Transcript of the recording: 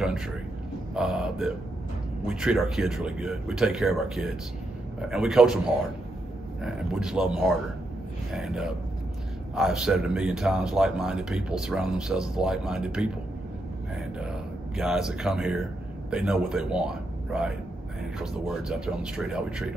Country that we treat our kids really good. We take care of our kids, and we coach them hard, and we just love them harder. And I have said it a million times, like-minded people surround themselves with like-minded people. And guys that come here, they know what they want, right? And because the word's out there on the street, how we treat them.